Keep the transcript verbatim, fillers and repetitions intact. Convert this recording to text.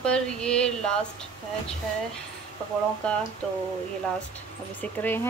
पर ये last batch है पकौड़ों का, तो ये लास्ट अभी सिक रहे हैं।